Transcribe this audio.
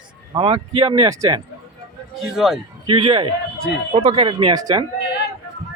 মামা, কি আপনি আসছেন? কি জয়। কিউজাই? জি। কত ক্যারেট নিয়ে আসছেন?